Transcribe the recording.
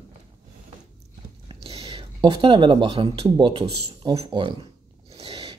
Of'dan əvvələ baxıram. Two bottles of oil.